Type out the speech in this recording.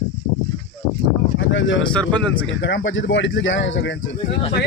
आता सरपंचांचं घ्या. ग्रामपंचायत बॉडीतलं घ्या ना सगळ्यांचं.